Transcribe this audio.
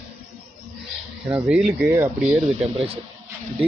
ஏன்னா வெயிலுக்கு அப்படி ஏறுது டெம்பரேச்சர்.